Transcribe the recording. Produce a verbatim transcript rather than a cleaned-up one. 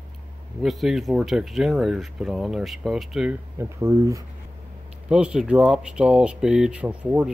With these vortex generators put on, they're supposed to improve, supposed to drop stall speeds from four to